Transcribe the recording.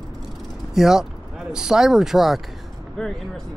Yep. Cybertruck. Very interesting.